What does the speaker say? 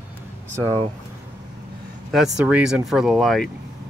So that's the reason for the light.